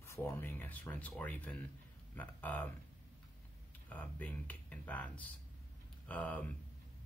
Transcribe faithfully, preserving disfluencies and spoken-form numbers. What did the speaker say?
Performing instruments or even um, uh, being in bands. Um,